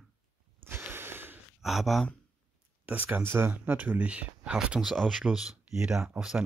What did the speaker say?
Aber das Ganze natürlich Haftungsausschluss, jeder auf sein